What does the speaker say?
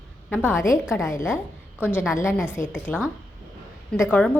நம்ம அதே கடாயில் கொஞ்சம் நல்லெண்ணெய் சேர்த்துக்கலாம். இந்த குழம்பு.